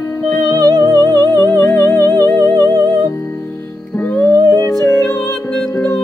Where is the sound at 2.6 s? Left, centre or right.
Right.